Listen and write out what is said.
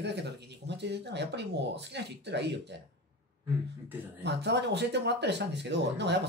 かけた時にコメント入れたのは、やっぱりもう好きな人行ったらいいよみたいな。うん、言ってたね。まあ、たまに教えてもらったりしたんですけど、でもやっぱ。